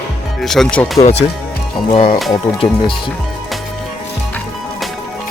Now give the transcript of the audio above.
Station চত্বর আছে, আমরা অটোর জন্য এসেছি।